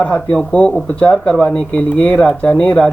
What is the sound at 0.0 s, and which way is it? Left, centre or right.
Speech, centre.